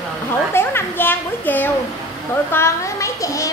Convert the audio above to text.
Hủ tiếu Nam Vang buổi chiều. Tụi con với mấy chị em.